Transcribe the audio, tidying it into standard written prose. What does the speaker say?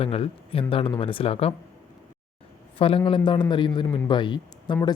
ഫലങ്ങൾ എന്താണെന്ന് മനസ്സിലാക്കാം. ഫലങ്ങൾ എന്താണെന്നറിയുന്നതിന് മുൻപായി നമ്മുടെ